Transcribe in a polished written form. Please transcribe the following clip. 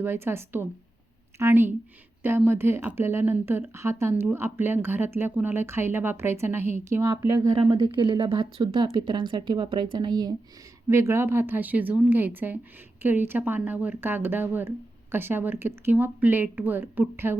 शिजवायचा असतो आणि त्यामध्ये आपल्याला नंतर हा तांदूळ आपल्या घरातल्या कोणाला खायला वापरायचा नाही किंवा आपल्या घरामध्ये केलेला भातसुद्धा पितरांसाठी वापरायचा नाही आहे. वेगळा भात हा शिजवून घ्यायचा आहे. केळीच्या पानावर, कागदावर, कशावर किंवा प्लेटवर, पुठ्ठ्यावर.